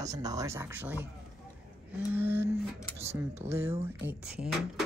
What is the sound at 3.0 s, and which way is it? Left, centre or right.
Speech, right.